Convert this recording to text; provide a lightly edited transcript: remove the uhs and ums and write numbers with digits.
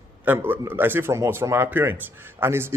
I say from us, from our parents. And it's